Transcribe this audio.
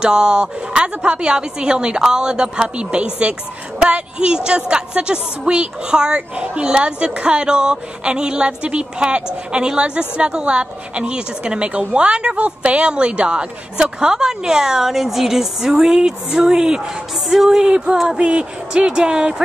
Doll. As a puppy, obviously he'll need all of the puppy basics, but he's just got such a sweet heart. He loves to cuddle, and he loves to be pet, and he loves to snuggle up, and he's just gonna make a wonderful family dog. So come on down and see the sweet, sweet, sweet puppy today.